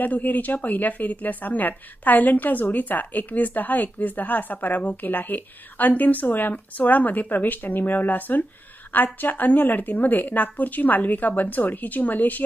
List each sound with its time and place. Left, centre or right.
0.0 s speech: left